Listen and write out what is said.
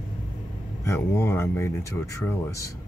That one I made into a trellis.